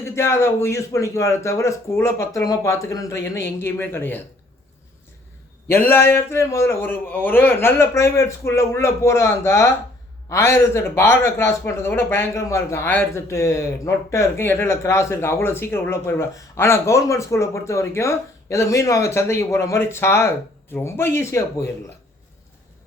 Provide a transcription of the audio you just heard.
தான் அதை அவங்க யூஸ் பண்ணிக்குவாங்க தவிர ஸ்கூலை பத்திரமா பார்த்துக்கணுன்ற எண்ணம் எங்கேயுமே கிடையாது. எல்லா இடத்துலையும் முதல்ல ஒரு ஒரு நல்ல ப்ரைவேட் ஸ்கூலில் உள்ளே போகிறதா இருந்தால் 1008 பார்டரை கிராஸ் பண்ணுறத விட பயங்கரமாக இருக்கும். 1008 நொட்டை இருக்கும், இடையில கிராஸ் இருக்கும், அவ்வளோ சீக்கிரம் உள்ளே போயிடுவாங்க. ஆனால் கவர்மெண்ட் ஸ்கூலை பொறுத்த வரைக்கும் ஏதோ மீன் வாங்க சந்தைக்கு போகிற மாதிரி ரொம்ப ஈஸியாக போயிடலாம்.